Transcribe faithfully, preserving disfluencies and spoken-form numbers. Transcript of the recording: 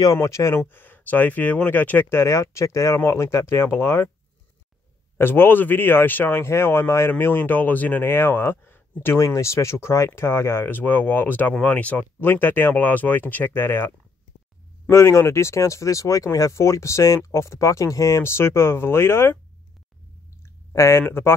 On my channel, so if you want to go check that out, check that out. I might link that down below. As well as a video showing how I made a million dollars in an hour doing this special crate cargo as well while it was double money. So I'll link that down below as well. You can check that out. Moving on to discounts for this week, and we have forty percent off the Buckingham Super Valido and the Buckingham